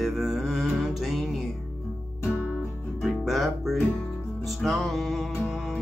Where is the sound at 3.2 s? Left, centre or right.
Centre.